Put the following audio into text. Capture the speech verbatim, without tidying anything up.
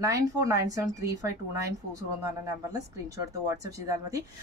Nine four nine seven three five two nine four zero എന്ന് പറഞ്ഞ നമ്പറിൽ screenshot എടുത്ത് വാട്സ്ആപ്പ് ചെയ്താൽ മതി.